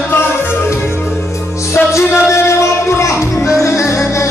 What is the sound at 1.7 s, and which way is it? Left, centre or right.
Music, left.